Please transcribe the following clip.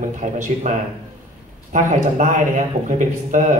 เมืองไทยประกันชีวิตมา ถ้าใครจำได้นะฮะผมเคยเป็นพรีเซนเตอร์